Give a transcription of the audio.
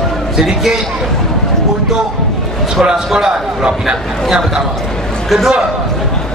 Sedikit untuk sekolah-sekolah di Pulau Pinang. Yang pertama. Kedua,